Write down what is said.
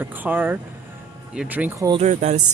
Car, your drink holder, that is